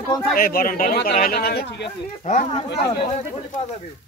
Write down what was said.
এই বরণ টরণ করা হলো না? হ্যাঁ।